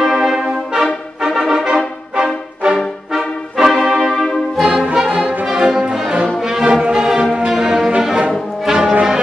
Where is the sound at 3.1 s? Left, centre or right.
Centre.